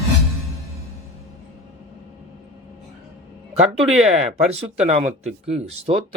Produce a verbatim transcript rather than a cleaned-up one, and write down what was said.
கர்த்தருடைய பரிசுத்த நாமத்துக்கு ஸ்தோத்திரம்.